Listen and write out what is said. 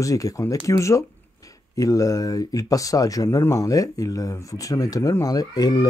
Così che quando è chiuso il passaggio è normale, il funzionamento è normale e il